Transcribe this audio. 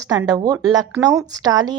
ತಂಡವು ಲಖನೌ.